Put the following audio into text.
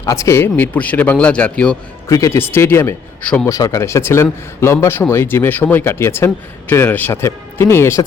আজকে মিরপুর শেরেবাংলা জাতীয় ক্রিকেট স্টেডিয়ামে সৌম্য সরকার এসেছিলেন। লম্বা সময় জিমে সময় কাটিয়েছেন ট্রেনারের সাথে। তিনি।